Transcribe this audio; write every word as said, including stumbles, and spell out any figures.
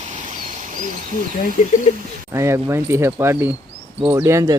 અહીંયા એક બાંધી છે પાડી, બહુ ડેન્જર.